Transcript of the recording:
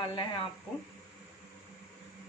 डालना है आपको।